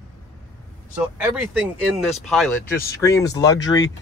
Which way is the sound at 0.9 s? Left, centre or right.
Centre.